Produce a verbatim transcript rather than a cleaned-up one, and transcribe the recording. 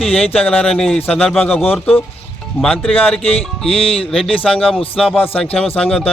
చేయించగలరని సందర్భంగా కోరుతూ, మంత్రి గారికి ఈ రెడ్డి సంఘం, హుస్నాబాద్ సంక్షేమ సంఘం.